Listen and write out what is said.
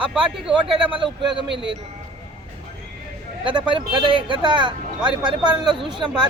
ఆ పార్టీకి ఓటేయడం వల్ల ఉపయోగమే లేదు. గత వారి పరిపాలనలో చూసిన.